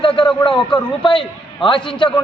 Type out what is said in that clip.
దగ్గర కూడా ఒక్క రూపాయి ఆశించకుండా.